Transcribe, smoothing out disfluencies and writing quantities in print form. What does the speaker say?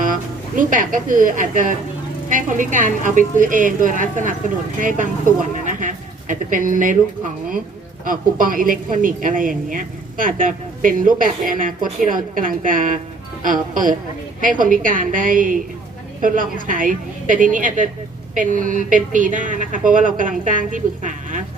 รูปแบบก็คืออาจจะให้คนพิการเอาไปซื้อเองโดยรัฐสนับสนุนให้บางส่วนนะคะ อาจจะเป็นในรูปของคูปองอิเล็กทรอนิกส์อะไรอย่างเงี้ย ก็อาจจะเป็นรูปแบบในอนาคตที่เรากำลังจะเปิดให้คนพิการได้ ทดลองใช้ แต่ทีนี้อาจจะเป็นปีหน้านะคะ เพราะว่าเรากำลังจ้างที่ปรึกษา